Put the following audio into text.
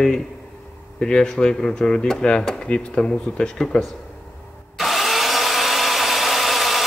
Prieš laikrodžio rodyklę krypsta mūsų taškiukas.